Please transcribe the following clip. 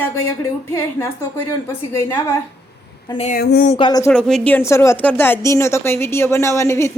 ગઈ અઘડી ઉઠે, નાસ્તો કર્યો ને પછી ગઈ નાવા. અને હું કાલે થોડોક વિડીયોની શરૂઆત કરતા, આજ દીનો તો કંઈ વિડીયો બનાવવાની રીત.